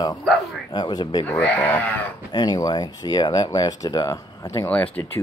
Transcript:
That was a big ripoff. Anyway, so yeah, that lasted, I think it lasted 2